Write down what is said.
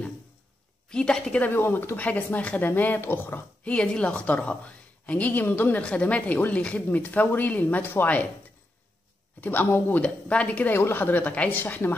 في تحت كده بيبقى مكتوب حاجة اسمها خدمات أخرى، هي دي اللي هختارها. هنيجي من ضمن الخدمات هيقول لي خدمة فوري للمدفوعات، هتبقى موجودة. بعد كده هيقول لحضرتك عايز شحن.